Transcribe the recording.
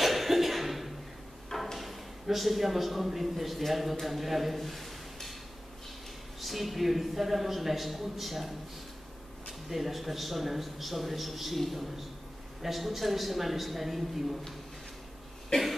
No seríamos cómplices de algo tan grave si priorizáramos la escucha de las personas sobre sus síntomas, la escucha de ese malestar íntimo.